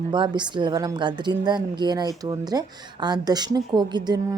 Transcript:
ತುಂಬ ಬಿಸಿಲಲ್ವ ನಮ್ಗೆ. ಅದರಿಂದ ನಮ್ಗೆ ಏನಾಯಿತು ಅಂದರೆ, ಆ ದರ್ಶನಕ್ಕೆ ಹೋಗಿದ್ದೂ.